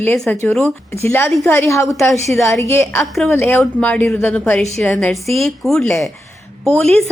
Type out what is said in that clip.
ಸಚಿವರು, ಜಿಲ್ಲಾಧಿಕಾರಿ ಹಾಗೂ ತಹಶೀಲ್ದಾರಿಗೆ ಅಕ್ರಮ ಲೇಔಟ್ ಮಾಡಿರುವುದನ್ನು ಪರಿಶೀಲನೆ ನಡೆಸಿ ಕೂಡಲೇ ಪೊಲೀಸ್.